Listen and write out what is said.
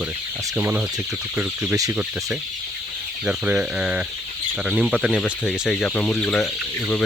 করে। আজকে মনে হচ্ছে একটু টুকরো টুকরি বেশি করতেছে, যার ফলে তারা নিম পাতা নিয়ে ব্যস্ত হয়ে গেছে। এই যে আপনার মুরগিগুলো এভাবে।